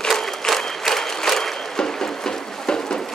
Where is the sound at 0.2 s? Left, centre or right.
Centre.